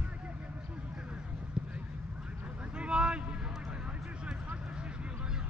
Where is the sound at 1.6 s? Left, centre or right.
Centre.